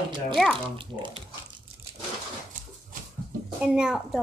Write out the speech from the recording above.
Yeah. And now the